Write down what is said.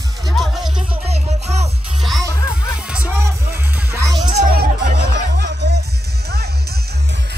Tiếp tục đi, 1-0. Chạy. Xuống. Chạy xuống.